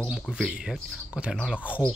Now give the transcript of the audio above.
Có một cái vị hết, có thể nói là khô.